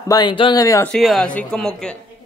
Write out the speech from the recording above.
Va, entonces, mira, así como que.